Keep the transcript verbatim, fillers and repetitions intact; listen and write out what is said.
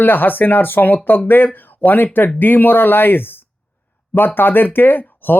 হাসিনার সমর্থকদের অনেকটা ডিমোরালাইজ বা তাদেরকে।